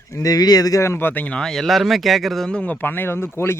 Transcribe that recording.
இந்த வீடியோ எதுக்காகன்னு பார்த்தீங்கன்னா, எல்லாருமே கேட்குறது வந்து உங்கள் பண்ணையில் வந்து கோழிக்கு.